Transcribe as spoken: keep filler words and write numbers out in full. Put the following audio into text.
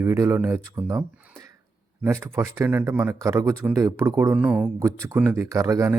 వీడియోలో నేర్చుకుందాం. Next first ఏంటంటే మన కర్ర గుచ్చుకుంటే ఎప్పుడు కూడాను గుచ్చుకున్నది కర్ర కానీ.